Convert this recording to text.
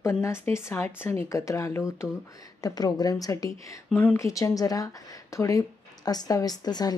50 ते 60 जण एकत्र आलो होतो त्या प्रोग्रामसाठी, म्हणून किचन जरा थोडे अस्ताव्यस्त झाले.